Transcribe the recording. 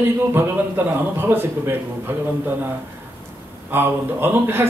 ಎಲ್ಲರಿಗೂ ಭಗವಂತನ ಅನುಭವ ಸಿಕ್ಕಬೇಕು, ಭಗವಂತನ ಆ ಒಂದು ಅನುಗ್ರಹ.